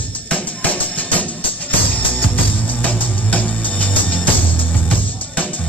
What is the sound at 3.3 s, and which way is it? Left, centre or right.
Music, left.